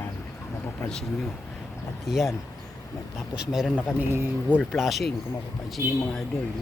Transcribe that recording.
Mapapansin nyo. Pati yan. Tapos mayroon na kami wall flashing kung mapapansin nyo, mga idol.